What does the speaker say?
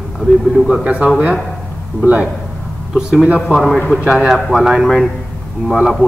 अभी ब्लू का कैसा हो गया, ब्लैक। तो सिमिलर फॉर्मेट को चाहे आपको अलाइनमेंट वाला।